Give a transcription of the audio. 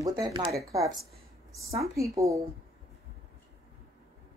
With that Knight of Cups, some people